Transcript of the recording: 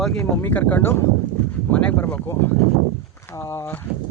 ಹೋಗಿ ಮಮ್ಮಿ ಕರ್ಕೊಂಡು ಮನೆಗೆ ಬರಬೇಕು.